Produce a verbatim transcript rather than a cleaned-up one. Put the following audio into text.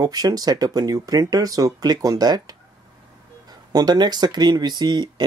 Option, set up a new printer, so click on that. On the next screen we see an